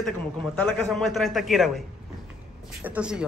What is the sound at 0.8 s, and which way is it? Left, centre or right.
Speech, centre.